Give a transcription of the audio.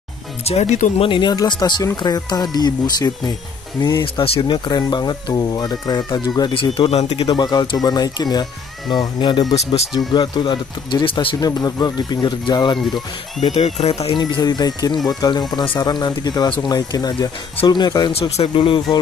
Jadi teman-teman, ini adalah stasiun kereta di Ibu Sydney. Ini stasiunnya keren banget tuh, ada kereta juga di situ. Nanti kita bakal coba naikin ya. Nah, ini ada bus-bus juga tuh, ada. Jadi stasiunnya benar-benar di pinggir jalan gitu. BTW kereta ini bisa dinaikin, buat kalian yang penasaran nanti kita langsung naikin aja. Sebelumnya kalian subscribe dulu, follow.